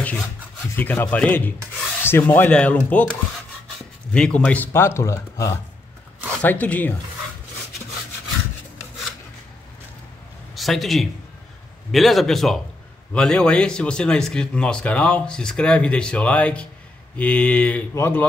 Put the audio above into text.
Que fica na parede, você molha ela um pouco, vem com uma espátula, ó, sai tudinho, ó. Sai tudinho. Beleza, pessoal? Valeu aí, se você não é inscrito no nosso canal, se inscreve, deixe seu like e logo logo.